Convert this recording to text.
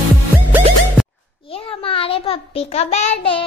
ये हमारे पप्पी का बेड है।